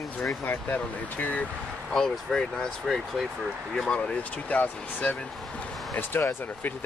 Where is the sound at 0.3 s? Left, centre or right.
Left.